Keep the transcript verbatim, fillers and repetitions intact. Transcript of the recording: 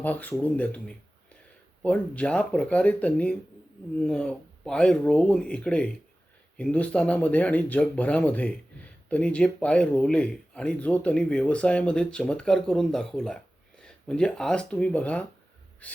भाग सोडून द्या तुम्ही, पण ज्या प्रकारे त्यांनी पाय रोवून इकडे हिंदुस्थानामध्ये आणि जगभरामध्ये त्यांनी जे पाय रोवले आणि जो त्यांनी व्यवसायामध्ये चमत्कार करून दाखवला, म्हणजे आज तुम्ही बघा.